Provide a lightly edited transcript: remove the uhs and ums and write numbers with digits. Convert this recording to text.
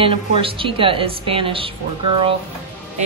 And of course, Chica is Spanish for girl.